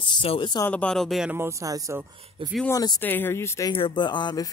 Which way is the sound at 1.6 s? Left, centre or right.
Right.